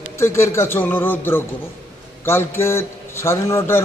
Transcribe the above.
প্রত্যেকের কাছে অনুরোধ রাখব, কালকে 9:30টার।